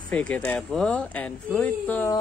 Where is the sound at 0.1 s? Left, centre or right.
Centre.